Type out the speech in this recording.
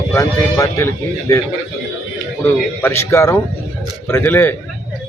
ప్రాంతీయ పార్టీలకి లేదు. ఇప్పుడు పరిష్కారం ప్రజలే.